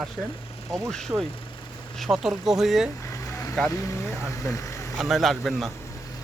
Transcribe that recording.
আসেন অবশ্যই সতর্ক হয়ে গাড়ি নিয়ে আসবেন, আর নাহলে আসবেন না।